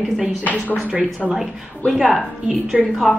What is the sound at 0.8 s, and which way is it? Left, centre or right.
Speech, right.